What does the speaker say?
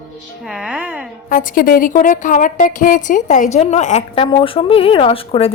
হ্যাঁ। আজকে দেরি করে খাবারটা খেয়েছি, তাই জন্য একটা মৌসুমিরই রস করে।